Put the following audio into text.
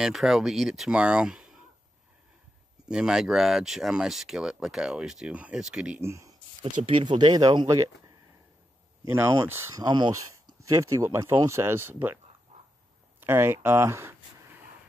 And probably eat it tomorrow in my garage on my skillet like I always do. It's good eating. It's a beautiful day though. Look at, you know, it's almost 50 what my phone says, but all right.